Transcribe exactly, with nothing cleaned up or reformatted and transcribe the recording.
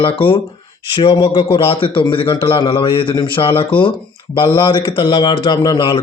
లకు, శివమొగ్గకు రాత్రి తొమ్మిది గంటల నలభై ఐదు నిమిషాలకు, బళ్ళారికి తెల్లవారుజామున నాలుగు.